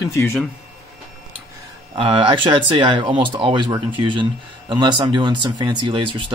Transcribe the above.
Infusion. Actually, I'd say I almost always work infusion, unless I'm doing some fancy laser stuff.